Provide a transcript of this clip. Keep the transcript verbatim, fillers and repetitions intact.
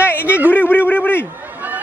Iki guri guri guri guri.